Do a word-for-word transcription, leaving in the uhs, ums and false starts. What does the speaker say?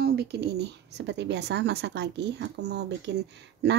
Mau bikin ini seperti biasa, masak lagi. Aku mau bikin.